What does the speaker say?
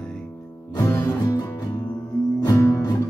Yeah.